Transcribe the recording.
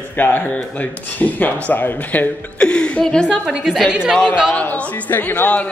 Got hurt. Like, I'm sorry, babe. Babe, that's not funny because anytime you go alone, She's taking all